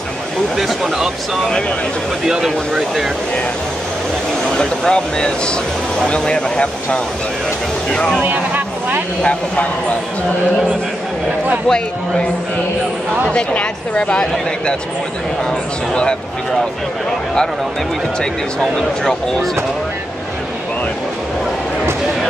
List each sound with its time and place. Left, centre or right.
0.6 s speech: centre
4.5 s speech: centre
8.2 s vehicle: right
9.2 s speech: left
13.3 s speech: left
14.2 s speech: centre
15.9 s speech: centre
18.2 s speech: centre